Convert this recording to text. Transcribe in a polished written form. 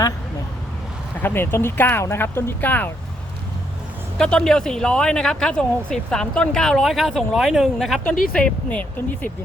นะครับเนี่ยต้นที่9นะครับต้นที่9ก็ต้นเดียว400นะครับค่าส่ง60 3ต้น900ค่าส่ง101นะครับต้นที่10เนี่ยต้นที่10อยู่